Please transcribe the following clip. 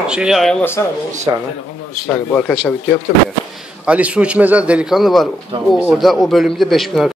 Şeyi ayarlasana. Bir saniye. Bir saniye. Bu arkadaşlar video yaptım ya. Ali Su İçmezler delikanlı var. Tamam, o orada o bölümde 5000.